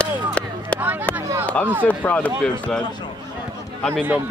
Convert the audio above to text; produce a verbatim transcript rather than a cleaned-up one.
I'm so proud of Bibbs, man. I mean, non.